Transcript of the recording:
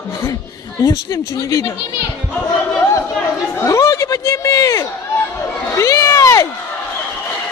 У нее шлем, ничего не видно. Руки подними! Бей!